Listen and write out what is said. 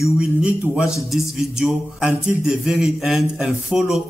You will need to watch this video until the very end and follow